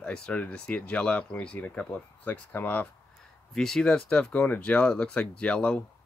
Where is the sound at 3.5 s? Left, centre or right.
Centre.